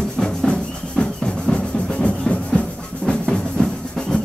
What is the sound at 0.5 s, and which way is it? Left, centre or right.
Music, centre.